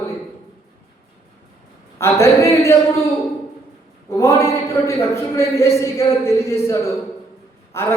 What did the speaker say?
ఆ తండ్రి దేవుడు కుమారుడైనటువంటి రక్షకుడైన యేసయ్యకి తెలియజేశాడు. ఆ.